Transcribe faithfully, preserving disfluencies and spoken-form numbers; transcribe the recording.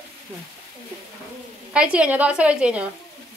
കഴിച്ചു കഴിഞ്ഞോ? ദോശ കഴിച്ചു കഴിഞ്ഞോ?